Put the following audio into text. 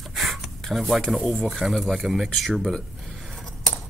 Kind of like an oval, kind of like a mixture, but.